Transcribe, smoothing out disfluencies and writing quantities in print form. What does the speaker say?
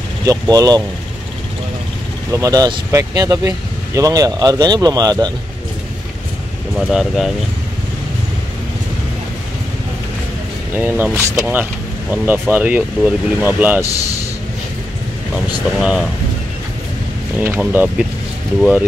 Jok bolong. Belum ada speknya tapi ya Bang ya, harganya belum ada nih. Belum ada harganya. Ini 6,5 Honda Vario 2015. 6,5. Ini Honda Beat 2000.